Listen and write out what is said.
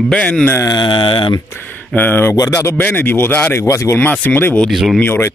Guardato bene di votare quasi col massimo dei voti sul mio.